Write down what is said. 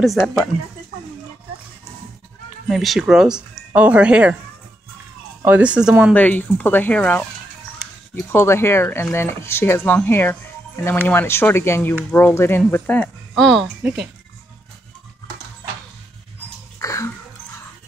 What is that button? Maybe she grows? Oh, her hair. Oh, this is the one that you can pull the hair out. You pull the hair and then she has long hair. And then when you want it short again, you roll it in with that. Oh, look it.